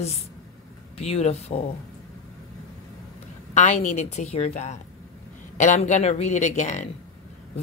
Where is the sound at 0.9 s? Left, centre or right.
Left.